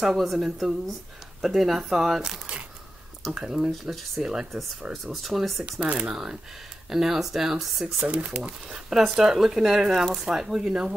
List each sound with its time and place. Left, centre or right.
0.2 s a woman's voice: centre
5.0 s a woman's voice: centre
5.7 s speech: right
6.0 s speech: centre
8.1 s speech: right
8.9 s a woman's voice: centre